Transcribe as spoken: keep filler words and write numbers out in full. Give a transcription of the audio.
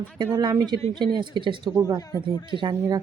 থাকে, তাহলে আমি যেটুকু জানি আজকে চেষ্টা করবো আপনাদেরকে জানিয়ে রাখ।